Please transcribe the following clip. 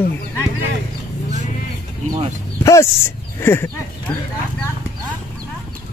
Mas. Has.